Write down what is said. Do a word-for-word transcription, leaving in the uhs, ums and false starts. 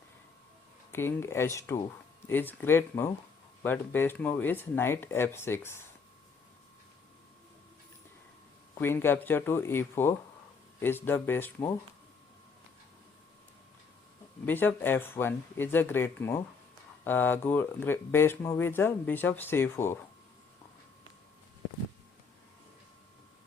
King h two is great move, but best move is knight f six. Queen capture to e four is the best move. Bishop f one is a great move. Uh, go, best move is a bishop c four.